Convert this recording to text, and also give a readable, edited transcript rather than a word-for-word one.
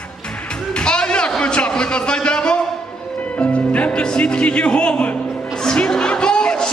А як ми Чаплика знайдемо? Йдем до свідки Єгови. Свідки?